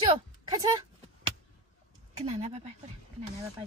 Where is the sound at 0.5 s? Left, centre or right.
Centre.